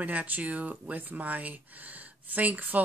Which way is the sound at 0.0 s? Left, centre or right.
Right.